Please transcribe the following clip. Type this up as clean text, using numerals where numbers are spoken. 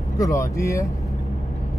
Good idea.